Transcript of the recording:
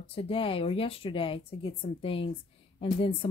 Today or yesterday to get some things, and then some.